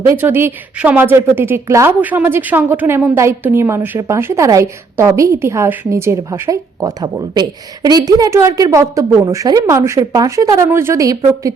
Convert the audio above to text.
যদি সমাজের প্রতিটি ক্লাব ও সামাজিক সংগঠন এমন দায়িত্ব নিয়ে মানুষের পাশে দাঁড়ায়, তবে ইতিহাস নিজের ভাষায় কথা বলবে। ঋদ্ধি নেটওয়ার্কের বক্তব্য অনুসারে মানুষের পাশে দাঁড়ানো যদি প্রকৃত।